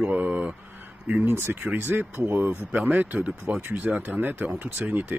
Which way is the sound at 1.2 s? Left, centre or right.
Right.